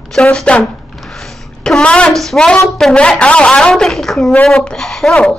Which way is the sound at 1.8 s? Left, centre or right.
Centre.